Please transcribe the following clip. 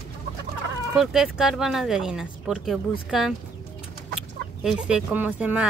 ¿Por qué escarban las gallinas? Porque buscan, ¿cómo se llama?